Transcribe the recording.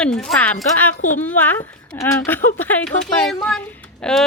13,000ก็อาคุ้มวะเออเข้าไปเข้าไป เกมอน เอ